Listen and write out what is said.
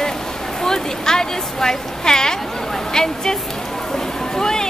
Pull the other's wife's hair and just pull.